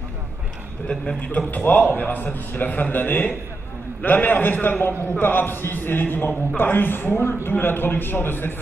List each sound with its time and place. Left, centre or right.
0.8 s a man's voice: centre
1.5 s a man's voice: left